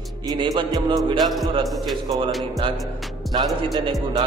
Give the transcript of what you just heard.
ఈ నేపథ్యంలో విడాకులు రద్దు చేసుకోవాలని నాగచైతన్యకు.